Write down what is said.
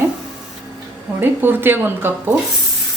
ನೋಡಿ, ಪೂರ್ತಿಯಾಗಿ ಒಂದು ಕಪ್ಪು.